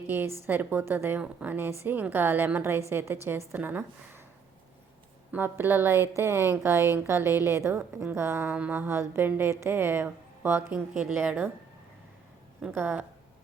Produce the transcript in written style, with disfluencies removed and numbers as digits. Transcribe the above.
సరిపోతుంది అనేసి ఇంకా లెమన్ రైస్ అయితే చేస్తున్నాను. మా పిల్లలు అయితే ఇంకా ఇంకా లేలేదు. ఇంకా మా హస్బెండ్ అయితే వాకింగ్కి వెళ్ళాడు. ఇంకా.